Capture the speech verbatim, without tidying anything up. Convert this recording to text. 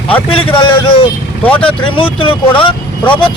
అప్పీల్కి వెళ్ళలేదు. తోట త్రిమూర్తులు కూడా ప్రభుత్వ.